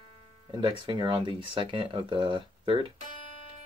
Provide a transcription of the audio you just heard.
Index finger on the second of the third.